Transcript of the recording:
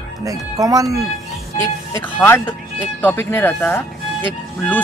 नहीं, कॉमन एक हार्ड एक टॉपिक नहीं रहता है, एक लूज।